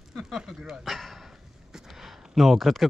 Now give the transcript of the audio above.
Nu, cred că